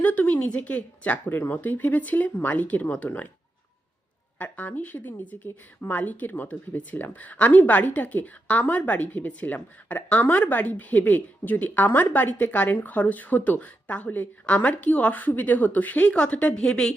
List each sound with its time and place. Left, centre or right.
0.0 s a woman's voice: centre
4.4 s a woman's voice: centre